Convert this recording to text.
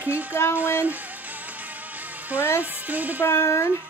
Keep going. Press through the burn.